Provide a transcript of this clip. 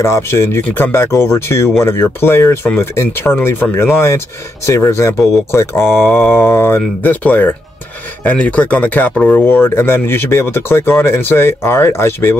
Option, you can come back over to one of your players from internally from your alliance. Say, for example, we'll click on this player, and then you click on the capital reward, and then you should be able to click on it and say, all right, I should be able